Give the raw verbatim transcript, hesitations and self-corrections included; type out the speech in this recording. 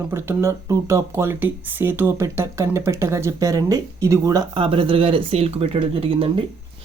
కనపడుతున్న two top quality సేతువ పెట్ట, కన్నె పెట్టగా చెప్పారండి. ఇది కూడా ఆ బ్రదర్ గారి సేల్కు పెట్టడం జరిగిందండి.